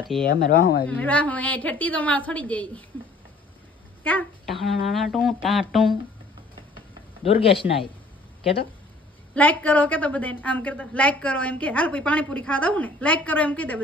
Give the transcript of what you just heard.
અમે વાહો આવી. રાહો એ ઠેઠ તો માળ થોડી જઈ ક્યાં. ટાણા ટું ટાટું દુર્ગેશ નાઈ કે તો. લાઈક કરો કે તો બધાને આમ કરતો લાઈક કરો એમ કે હાલ પછી પાણીપુરી ખાવા દઉં ને, લાઈક કરો એમ કહી દે.